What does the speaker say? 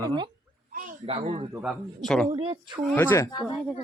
চলো, হয়েছে।